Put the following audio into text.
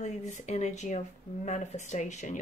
This energy of manifestation.